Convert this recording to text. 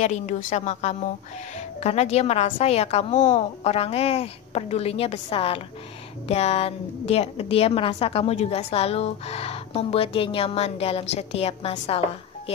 Rindu sama kamu karena dia merasa ya kamu orangnya pedulinya besar, dan dia merasa kamu juga selalu membuat dia nyaman dalam setiap masalah.